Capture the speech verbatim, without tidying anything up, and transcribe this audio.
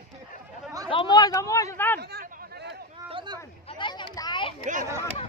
សុំមួយសុំមួយចតាន អត់ខ្ញុំដែរ។